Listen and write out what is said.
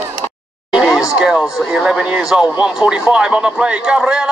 Ladies, girls, 11 years old, 145 on the play. Gabriela.